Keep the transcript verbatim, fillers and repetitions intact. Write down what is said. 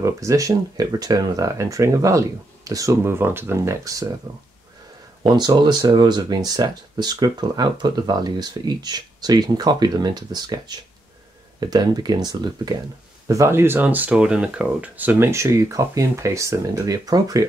Position, hit return without entering a value. This will move on to the next servo. Once all the servos have been set, the script will output the values for each, so you can copy them into the sketch. It then begins the loop again. The values aren't stored in the code, so make sure you copy and paste them into the appropriate